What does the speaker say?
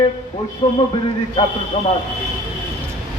বৈষম্য বিরোধী ছাত্র সমাজ।